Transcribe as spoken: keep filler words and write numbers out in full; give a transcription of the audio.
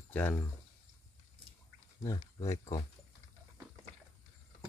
Hujan. Nah, dua ekor.